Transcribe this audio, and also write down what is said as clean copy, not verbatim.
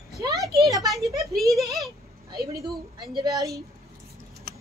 क्या केह्ड़ा 5 रपेऽ फ्री दे? आई बड़ी तू 5 रपेऽ आह्ली।